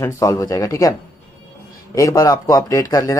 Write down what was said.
Solve हो जाएगा, ठीक है। एक बार आपको अपडेट कर लेना।